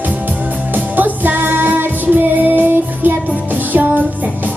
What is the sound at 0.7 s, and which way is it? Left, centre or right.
Music, right.